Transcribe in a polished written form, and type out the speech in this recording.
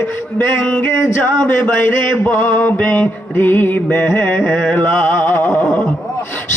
ভেঙ্গে যাবে বাইরে ববে রি মেলা।